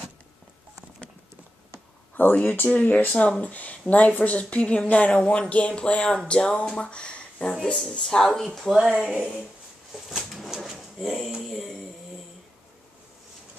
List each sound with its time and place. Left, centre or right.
2.2 s speech: left
8.0 s speech: centre
8.5 s speech: centre
9.0 s speech: centre
10.0 s pigeon: centre